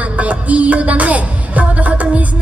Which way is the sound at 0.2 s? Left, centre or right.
Right.